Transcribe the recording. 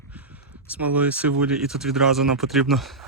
З Малої Сивулі, і тут відразу нам потрібно.